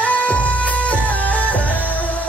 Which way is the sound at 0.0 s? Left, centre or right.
Left.